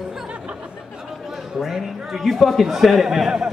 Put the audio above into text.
Tranny? Dude, you fucking said it, man.